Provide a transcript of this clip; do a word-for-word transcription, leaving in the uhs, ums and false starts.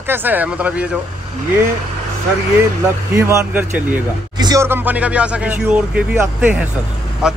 कैसे है मतलब ये जो ये सर ये लक ही मानकर चलिएगा, किसी और कंपनी का भी आ सके? किसी और के भी आते हैं सर।